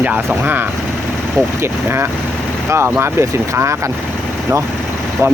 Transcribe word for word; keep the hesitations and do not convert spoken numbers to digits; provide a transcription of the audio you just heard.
ยาสองห้า หกเจ็ดนะฮะ ก็มาอัปเดตสินค้ากัน เนาะ